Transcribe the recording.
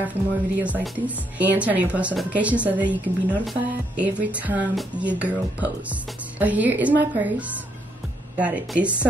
For more videos like this, and turn on your post notifications so that you can be notified every time your girl posts. So here is my purse. Got it this